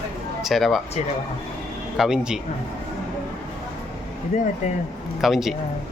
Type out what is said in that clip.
ചിരവ. ചിരവ. കവിഞ്ചി. ഇത് മറ്റേ കവിഞ്ചി.